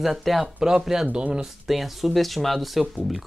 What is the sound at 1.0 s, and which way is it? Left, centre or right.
Speech, right.